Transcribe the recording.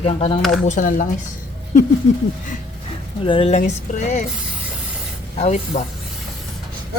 Bigyan ka nang maubusan ng langis. Wala na langis, pre. Awit ba?